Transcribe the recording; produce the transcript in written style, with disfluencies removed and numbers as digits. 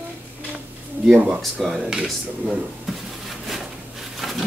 Game box card, I guess. No.